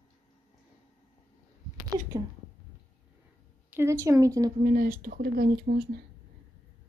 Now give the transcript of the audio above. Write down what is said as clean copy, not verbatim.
Тишкин, ты зачем Мите напоминаешь, что хулиганить можно?